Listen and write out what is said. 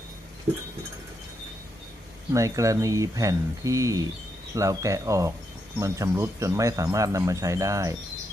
ในกรณีแผ่นที่เราแกะออกมันชำรุดจนไม่สามารถนำมาใช้ได้